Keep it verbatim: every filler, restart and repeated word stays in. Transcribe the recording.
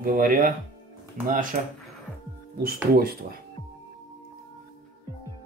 Говоря, наше устройство.